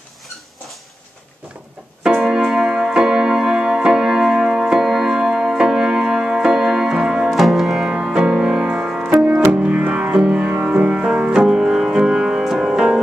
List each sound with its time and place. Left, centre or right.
2.1 s keyboard: centre
7.2 s music: centre
7.9 s music: centre
9.5 s music: right; by 13.0 s centre